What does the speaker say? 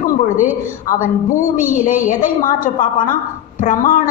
பொழுது அவன் பூமியிலே எதை மாற்ற பார்ப்பானா? பிரமாண.